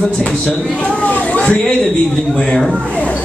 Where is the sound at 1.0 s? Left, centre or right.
Left.